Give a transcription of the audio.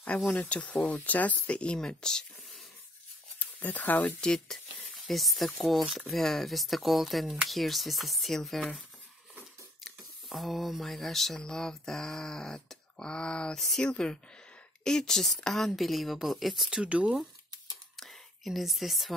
I wanted to follow just the image. That's how it did with the gold, and here's with the silver. Oh my gosh, I love that. Wow, silver. It's just unbelievable. It's to do. And it's this one.